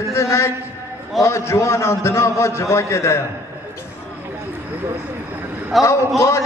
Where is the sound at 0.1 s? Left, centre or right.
Left.